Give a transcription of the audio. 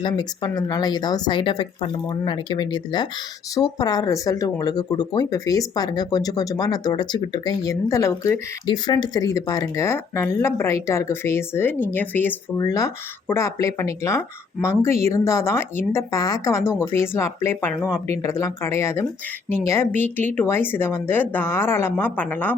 Mix பண்ணதுனால ஏதாவது side effect பண்ணுமோன்னு நினைக்க வேண்டியதில்லை. சூப்பராக ரிசல்ட் உங்களுக்கு கொடுக்கும். இப்போ ஃபேஸ் பாருங்கள், கொஞ்சம் கொஞ்சமாக நான் தொடச்சிக்கிட்டு இருக்கேன். எந்த அளவுக்கு டிஃப்ரெண்ட் தெரியுது பாருங்கள். நல்லா பிரைட்டாக இருக்குது ஃபேஸு. நீங்கள் ஃபேஸ் ஃபுல்லாக கூட அப்ளை பண்ணிக்கலாம். மங்கு இருந்தால் தான் இந்த பேக்கை வந்து உங்கள் ஃபேஸில் அப்ளை பண்ணணும் அப்படின்றதுலாம் கிடையாது. நீங்கள் வீக்லி டுவைஸ் இதை வந்து தாராளமாக பண்ணலாம்.